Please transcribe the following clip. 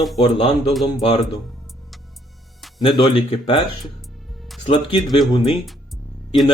Орландо Ломбардо. Недоліки перших – слабкі двигуни і